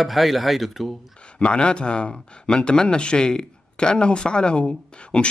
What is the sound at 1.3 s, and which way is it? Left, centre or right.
Speech, left.